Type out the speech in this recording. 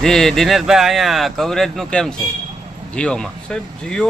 જી દિનેશભાઈ, અહીંયા કવરેજનું કેમ છે જીઓમાં? સાહેબ, જીઓ.